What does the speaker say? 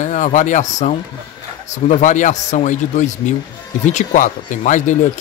A variação, segunda variação aí de 2024. Tem mais dele aqui.